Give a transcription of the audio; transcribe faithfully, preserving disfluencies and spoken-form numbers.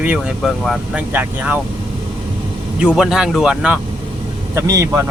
วิวให้เบิ่งว่าหลังจากที่เฮา อยู่บนทางด่วนเนาะ จะมีบ่อน